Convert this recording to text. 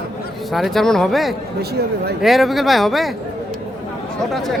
4.5 মণ হবে? বেশি হবে ভাই। এ রফিকুল ভাই, হবে? শর্ট আছে।